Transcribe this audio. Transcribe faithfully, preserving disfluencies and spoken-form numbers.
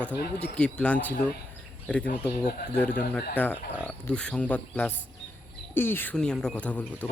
কথা বলবো যে কী প্ল্যান ছিল, রীতিমতো ভক্তদের জন্য একটা দুঃসংবাদ প্লাস এই ইস্যু নিয়ে আমরা কথা বলবো। তো।